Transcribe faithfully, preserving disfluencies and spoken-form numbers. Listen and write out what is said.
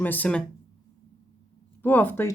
Mi? Bu hafta.